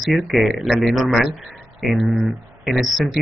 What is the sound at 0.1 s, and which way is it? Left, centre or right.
Speech, centre.